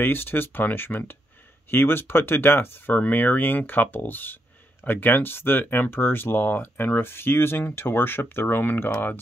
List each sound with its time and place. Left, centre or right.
0.0 s speech: left
2.9 s speech: left